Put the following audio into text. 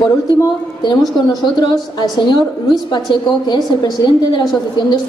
Por último, tenemos con nosotros al señor Luis Pacheco, que es el presidente de la Asociación de